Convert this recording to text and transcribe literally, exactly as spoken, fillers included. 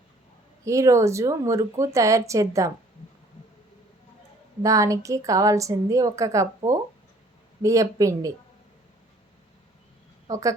ఈరోజు మురుకు తయారు చేద్దాం. దానికి కావాల్సింది ఒక కప్పు బియ్యపిండి, ఒక.